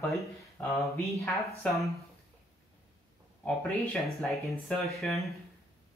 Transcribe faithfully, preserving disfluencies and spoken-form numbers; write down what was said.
Uh, we have some operations like insertion,